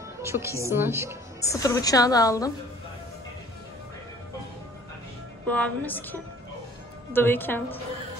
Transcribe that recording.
Çok iyisin aşkım. 0,5'a da aldım. Bu abimiz kim? The Weeknd.